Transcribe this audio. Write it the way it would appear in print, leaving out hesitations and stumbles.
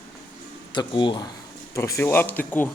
Таку профілактику.